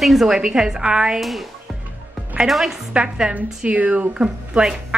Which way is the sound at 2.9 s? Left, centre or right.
Right.